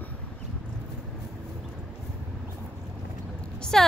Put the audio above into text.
So